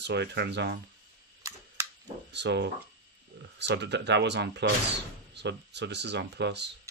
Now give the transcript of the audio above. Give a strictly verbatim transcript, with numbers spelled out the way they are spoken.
So it turns on. So, so th-, th-, that was on plus. So, so this is on plus.